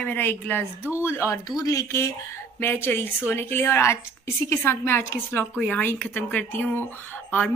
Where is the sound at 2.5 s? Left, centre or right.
Left.